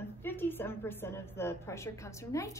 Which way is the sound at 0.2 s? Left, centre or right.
Centre.